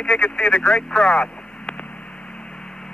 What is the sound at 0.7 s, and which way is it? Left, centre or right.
Speech, centre.